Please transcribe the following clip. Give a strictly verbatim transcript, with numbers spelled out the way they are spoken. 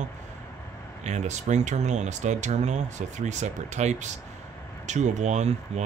and a spring terminal and a stud terminal. So three separate types, two of one, one.